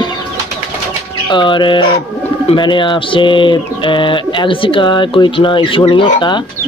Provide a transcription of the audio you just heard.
और मैंने आपसे एग्स का कोई इतना इशू नहीं होता।